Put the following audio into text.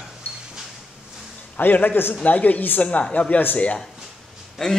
还有那个是哪一个医生啊？要不要写啊？